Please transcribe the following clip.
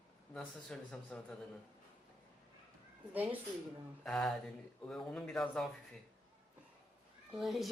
Nasıl söylesem sana tadını? Deniz suyu gibi mi? Onun biraz daha hafifi.